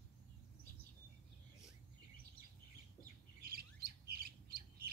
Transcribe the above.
(no speech)